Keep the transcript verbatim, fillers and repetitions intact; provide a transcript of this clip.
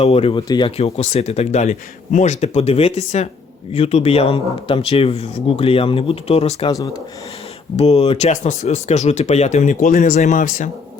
Заорювати, як його косити і так далі. Можете подивитися в Ютубі, я вам там чи в Гуглі, я вам не буду того розказувати. Бо чесно скажу, типу, я тим ніколи не займався.